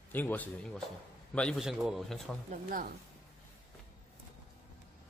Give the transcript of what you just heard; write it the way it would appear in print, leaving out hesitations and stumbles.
英国时间，英国时间。你把衣服先给我吧，我先穿上。冷不冷？